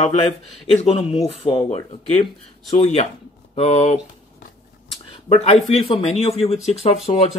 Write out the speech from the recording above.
Love life is going to move forward. Okay, so yeah, but I feel for many of you with Six of Swords